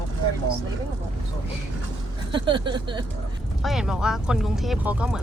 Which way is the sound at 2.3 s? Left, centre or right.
Centre.